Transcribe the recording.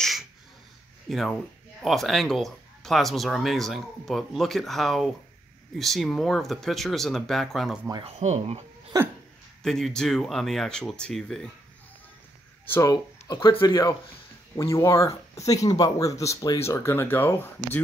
You know, off angle, plasmas are amazing, but look at how you see more of the pictures in the background of my home than you do on the actual TV. So a quick video. When you are thinking about where the displays are going to go, do